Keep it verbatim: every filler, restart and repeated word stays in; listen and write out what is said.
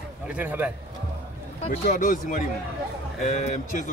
Leteni habari. Umetoa dozi mwalimu. E, mchezo.